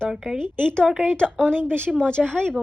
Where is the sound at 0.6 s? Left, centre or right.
Left.